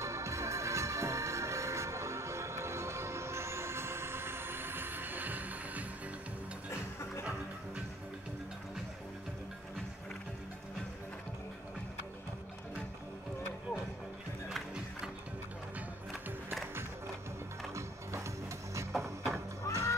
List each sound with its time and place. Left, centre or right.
0.0 s music: right
19.0 s music: right